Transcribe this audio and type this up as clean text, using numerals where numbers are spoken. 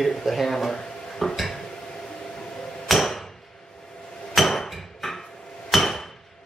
It with the hammer.